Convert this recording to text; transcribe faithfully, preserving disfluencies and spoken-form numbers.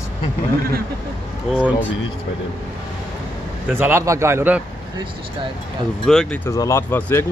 Und Das glaube ich nicht bei dem. Der Salat war geil, oder? Richtig geil. Ja. Also wirklich, der Salat war sehr gut.